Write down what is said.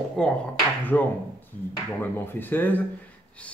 Or argent qui normalement fait 16.